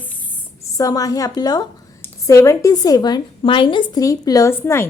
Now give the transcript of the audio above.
सम आहे आपलं 77 minus 3 plus 9.